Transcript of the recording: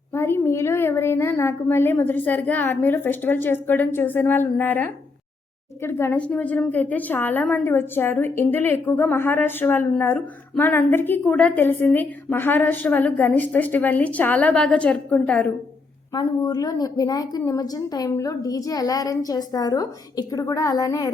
మరి మీలో ఎవరైనా నాకు మళ్ళీ మొదటిసారిగా ఆర్మీలో ఫెస్టివల్ చేసుకోవడం చూసిన వాళ్ళు ఉన్నారా? ఇక్కడ గణేష్ నిమజ్జనంకి అయితే చాలా మంది వచ్చారు. ఇందులో ఎక్కువగా మహారాష్ట్ర వాళ్ళు ఉన్నారు. మనందరికీ కూడా తెలిసింది, మహారాష్ట్ర వాళ్ళు గణేష్ ఫెస్టివల్ని చాలా బాగా జరుపుకుంటారు. మన ఊర్లో వినాయకుడి నిమజ్జనం టైంలో డీజే ఎలా అరేంజ్ చేస్తారో ఇక్కడ కూడా అలానే.